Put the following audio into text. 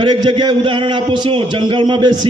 દરેક જગ્યાએ ઉદાહરણ આપું છું. જંગલમાં બે.